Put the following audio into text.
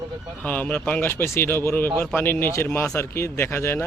হ্যাঁ, আমরা পাঙ্গাস পাইছি, এটাও বড় ব্যাপার। পানির নিচের মাছ আর কি দেখা যায় না।